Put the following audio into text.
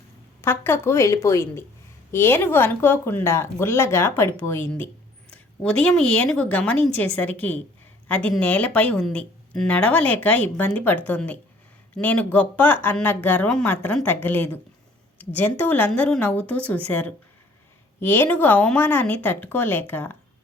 పక్కకు వెళ్ళిపోయింది. ఏనుగు అనుకోకుండా గుల్లగా పడిపోయింది. ఉదయం ఏనుగు గమనించేసరికి అది నేలపై ఉంది. నడవలేక ఇబ్బంది పడుతుంది. నేను గొప్ప అన్న గర్వం మాత్రం తగ్గలేదు. జంతువులందరూ నవ్వుతూ చూశారు. ఏనుగు అవమానాన్ని తట్టుకోలేక.